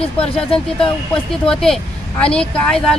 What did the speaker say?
प्रशासन तिथं उपस्थित होते आणि काय झालं.